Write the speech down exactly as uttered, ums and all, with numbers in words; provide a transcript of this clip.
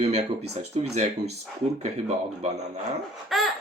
Wiem, jak opisać. Tu widzę jakąś skórkę chyba od banana.